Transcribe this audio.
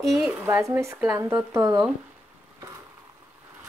Y vas mezclando todo.